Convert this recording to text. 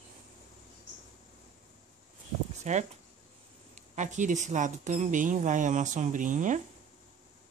Certo? Aqui desse lado também vai uma sombrinha.